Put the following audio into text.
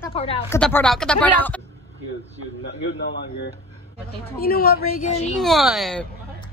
Cut that part out. Cut that part out. Cut that part out. He was no longer. You know what, Reagan? What?